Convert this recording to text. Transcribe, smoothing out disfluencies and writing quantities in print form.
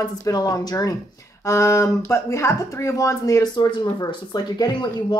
It's been a long journey. But we have the Three of Wands and the Eight of Swords in reverse. It's like you're getting what you want.